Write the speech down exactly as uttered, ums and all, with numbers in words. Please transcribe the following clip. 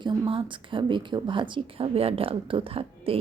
কেউ মাছ খাবে, কেউ ভাজি খাবে, আর ডাল তো থাকতেই।